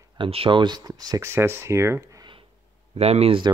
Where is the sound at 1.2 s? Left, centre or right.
Right.